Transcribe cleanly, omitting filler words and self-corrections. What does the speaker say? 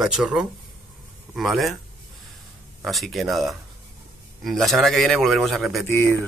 Cachorro, ¿vale? Así que nada. La semana que viene volveremos a repetir.